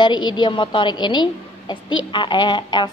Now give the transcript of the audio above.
Dari ideomotorik ini ST L.